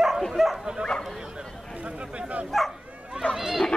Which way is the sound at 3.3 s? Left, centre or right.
Centre.